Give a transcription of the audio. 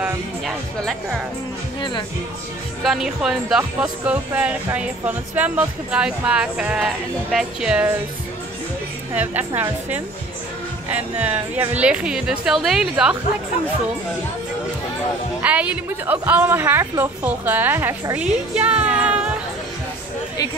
Ja, het is wel lekker. Heerlijk. Je kan hier gewoon een dagpas kopen en dan kan je van het zwembad gebruik maken en de bedjes. We hebben het echt naar ons zin. En ja, we liggen hier dus al de hele dag lekker in de zon. En jullie moeten ook allemaal haar vlog volgen, hè Charlie? Ja! Ik